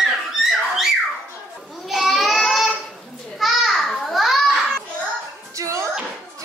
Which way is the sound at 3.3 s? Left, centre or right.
Centre.